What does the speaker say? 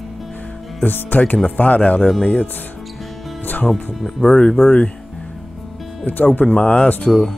It's taken the fight out of me. It's humbled me very, very. It's opened my eyes to